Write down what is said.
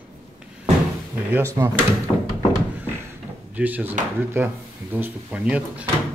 Ясно. Здесь закрыто, доступа нет.